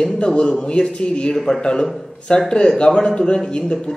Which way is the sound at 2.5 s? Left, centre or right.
Left.